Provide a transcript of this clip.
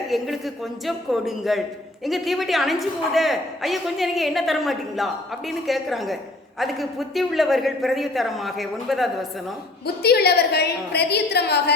எங்களுக்கு கொஞ்சம் கொடுங்கள். எங்கள் தீவட்டி அணைஞ்சு போதே, ஐயோ கொஞ்சம் எனக்கு என்ன தர மாட்டீங்களா அப்படின்னு கேட்குறாங்க. அதுக்கு புத்தி உள்ளவர்கள் பிரதியுத்தரமாக, 9வது வசனம். புத்தியுள்ளவர்கள் பிரதியுத்தரமாக.